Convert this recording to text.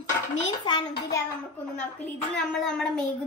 Main സാധനം ഇതില്ലാതെ നമുക്കൊന്നും നടക്കില്ല. ഇതിൽ നമ്മൾ നമ്മുടെ.